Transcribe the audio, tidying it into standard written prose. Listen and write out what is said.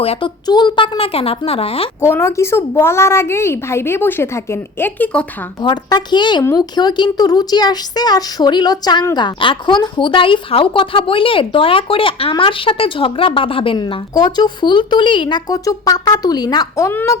এত চুল পাক না কেন আপনারা? হ্যাঁ? কোনো কিছু বলার আগেই ভাইবে বসে থাকেন, একই কথা। ভর্তা খেয়ে মুখেও কিন্তু রুচি আসছে আর শরীরও চাঙ্গা। এখন হুদাই ফাউ কথা বইলে দয়া করে আমার সাথে ঝগড়া বাঁধাবেন না। কচু ফুল তুলি না কচু পাতা তুলি না অন্য।